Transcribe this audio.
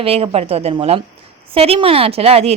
வேகப்படுத்துவதன் மூலம் செரிமான ஆற்றலை.